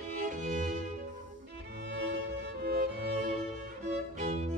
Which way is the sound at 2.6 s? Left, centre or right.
Right.